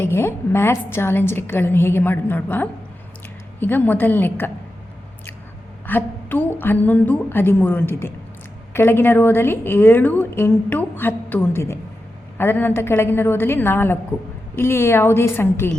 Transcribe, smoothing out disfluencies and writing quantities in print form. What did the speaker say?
ಹೇಗೆ maths challenge ಲೆಕ್ಕಗಳನ್ನು ಹೇಗೆ ಮಾಡೋದು ನೋಡುವ. ಈಗ ಮೊದಲನೇ ಲೆಕ್ಕ 10, 11, 13 ಅಂತಿದೆ. ಕೆಳಗಿನ ರೋದಲ್ಲಿ 7, 8, 10 ಅಂತಿದೆ. ಅದರ ನಂತರ ಕೆಳಗಿನ ರೋದಲ್ಲಿ 4. ಇಲ್ಲಿ ಯಾವುದೇ ಸಂಖ್ಯೆ ಇಲ್ಲ.